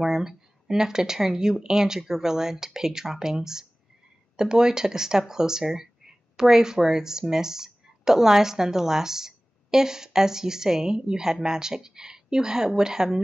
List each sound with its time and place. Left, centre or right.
0.0 s speech: centre